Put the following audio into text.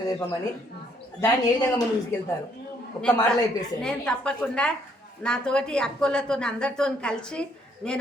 దీపమని దాన్ని ఏ విధంగా ముందుకు తీసుకెళ్తారు? ఒక్క మాటలో అయిపోయి. నేను తప్పకుండా నాతోటి అక్కోళ్ళతో అందరితో కలిసి నేను.